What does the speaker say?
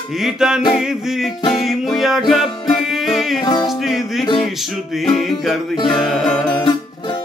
Ήταν η δική μου η αγάπη στη δική σου την καρδιά.